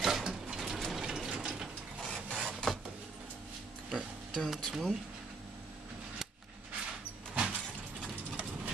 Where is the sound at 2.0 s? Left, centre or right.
Centre.